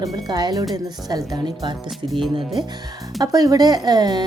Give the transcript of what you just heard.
കായലോട് എന്ന സ്ഥലത്താണ് ഈ പാർക്ക് സ്ഥിതി ചെയ്യുന്നത്. അപ്പോൾ ഇവിടെ